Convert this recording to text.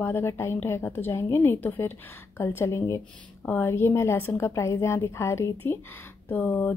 बाद अगर टाइम रहेगा तो जाएंगे, नहीं तो फिर कल चलेंगे। और ये मैं लहसुन का प्राइस यहाँ दिखा रही थी, तो।